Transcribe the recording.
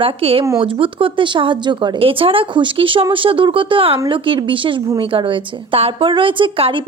গোড়াকে মজবুত করতে সাহায্য করে। এছাড়া খুশকির সমস্যা দূর করতেও আমলকির বিশেষ ভূমিকা রয়েছে। তারপর রয়েছে কারি।